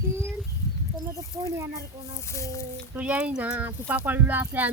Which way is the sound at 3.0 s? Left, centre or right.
Centre.